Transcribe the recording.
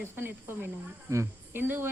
చేసుకొని ఎత్తుకోపోయినాము. ఎందుకు?